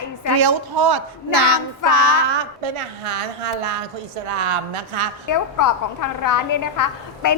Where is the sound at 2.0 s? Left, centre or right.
Right.